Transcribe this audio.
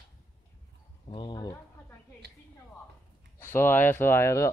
哦，蛇来了，蛇来了，这个。